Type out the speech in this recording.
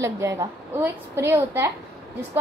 लग जाएगा। वो एक स्प्रे होता है जिसको।